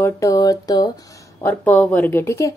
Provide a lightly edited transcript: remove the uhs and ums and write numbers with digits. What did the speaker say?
ट, त और प वर्ग है, ठीक है।